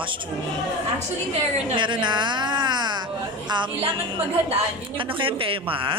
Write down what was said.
Costume? Actually, meron na. Meron na. Kailangan paghandaan. Yun yung Ano kaya tema?